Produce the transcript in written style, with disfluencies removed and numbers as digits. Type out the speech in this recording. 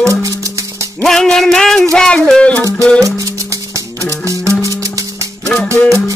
Wangar nan zalo yuke.